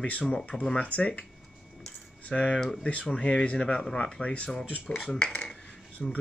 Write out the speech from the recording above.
Be somewhat problematic. So this one here is in about the right place, so I'll just put some